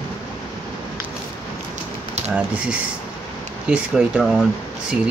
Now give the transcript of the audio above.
This is his creator-owned series.